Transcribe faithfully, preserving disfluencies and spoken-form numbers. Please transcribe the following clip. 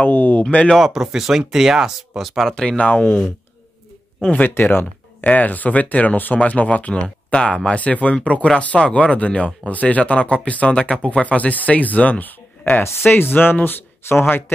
O melhor professor, entre aspas, para treinar um... Um veterano. É, já sou veterano, não sou mais novato não. Tá, mas você foi me procurar só agora, Daniel. Você já tá na Copa, daqui a pouco vai fazer seis anos. É, seis anos são high.